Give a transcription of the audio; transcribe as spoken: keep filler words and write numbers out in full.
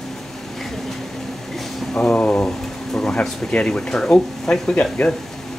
Oh, we're gonna have spaghetti with turkey. Oh, Faith, we got to go.